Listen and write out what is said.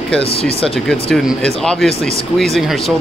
Because she's such a good student, is obviously squeezing her shoulder.